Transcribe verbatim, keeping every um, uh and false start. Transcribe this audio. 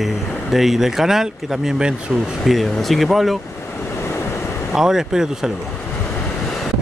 de, del canal, que también ven sus videos. Así que Pablo, ahora espero tu saludo.